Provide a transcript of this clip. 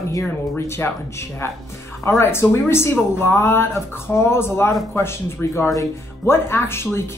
Here and we'll reach out and chat. All right, so we receive a lot of calls, a lot of questions regarding what actually